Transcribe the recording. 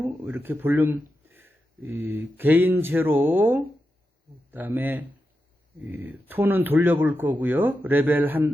이렇게 볼륨 gain 제로, 그다음에 톤은 돌려볼 거고요. 레벨 한.